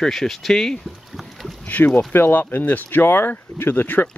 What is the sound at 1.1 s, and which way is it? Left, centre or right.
Boat, centre.